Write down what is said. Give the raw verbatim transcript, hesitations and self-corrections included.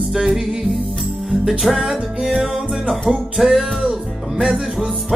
Stay. They tried the inns and the hotels, the message was.